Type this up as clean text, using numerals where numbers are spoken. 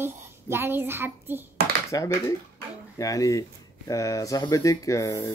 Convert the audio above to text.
يعني صاحبتي. صاحبتك؟ يعني صاحبتك.